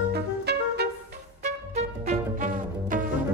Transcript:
(no speech)